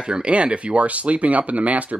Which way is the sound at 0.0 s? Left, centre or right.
Right.